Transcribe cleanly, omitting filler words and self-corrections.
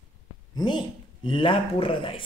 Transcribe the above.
Ni la purranais.